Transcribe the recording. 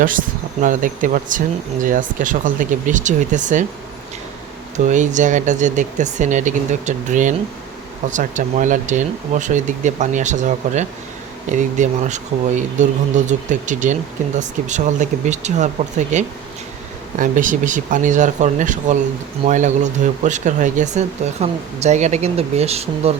আপনারা দেখতে পাচ্ছেন যে আজকে সকাল থেকে বৃষ্টি হইতেছে। তো এই জায়গাটা যে দেখতেছেন এটি কিন্তু একটা ড্রেন, পচা একটা ময়লার ড্রেন। অবশ্যই এদিক দিয়ে পানি আসা যাওয়া করে, এদিক দিয়ে মানুষ খুবই দুর্গন্ধযুক্ত একটি ড্রেন। কিন্তু আজকে সকাল থেকে বৃষ্টি হওয়ার পর থেকে বেশি বেশি পানি যাওয়ার কারণে সকল ময়লাগুলো ধুয়ে পরিষ্কার হয়ে গেছে। তো এখন জায়গাটা কিন্তু বেশ সুন্দর।